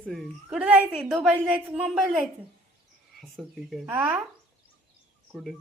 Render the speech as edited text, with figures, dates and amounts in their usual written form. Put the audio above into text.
कुठं जायचंय? दुबईला जायचं, मुंबईला जायचं? हसत काय? हा. कुठे?